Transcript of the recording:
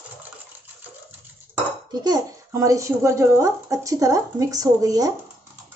ठीक है, हमारी शुगर जो है अच्छी तरह मिक्स हो गई है।